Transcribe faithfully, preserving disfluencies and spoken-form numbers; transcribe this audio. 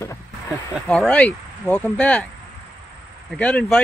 All right, welcome back. I got invited.